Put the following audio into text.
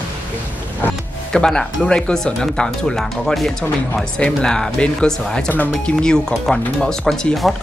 Các bạn ạ, lúc nãy cơ sở 58 Chùa Láng có gọi điện cho mình hỏi xem là bên cơ sở 250 Kim Ngưu có còn những mẫu scrunchie hot.